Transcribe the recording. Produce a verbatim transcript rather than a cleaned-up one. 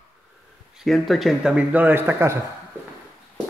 ciento ochenta mil dólares esta casa.